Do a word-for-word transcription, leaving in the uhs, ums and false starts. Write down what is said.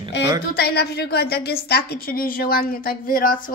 Tak? Tutaj na przykład jak jest taki, czyli że ładnie tak wyrosło.